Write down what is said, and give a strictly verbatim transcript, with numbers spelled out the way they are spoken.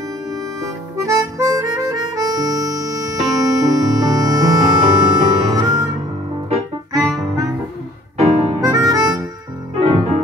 (no speech)